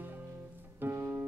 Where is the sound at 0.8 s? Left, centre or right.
Right.